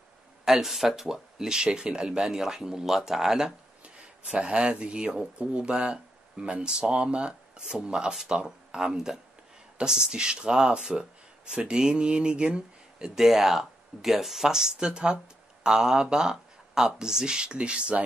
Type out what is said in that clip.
Al-Fatwa للشيخ الألباني رحمه الله تعالى: فهذه عقوبة من صام ثم أفطر عمدا. Das ist die Strafe für denjenigen, der gefastet hat, aber absichtlich sein.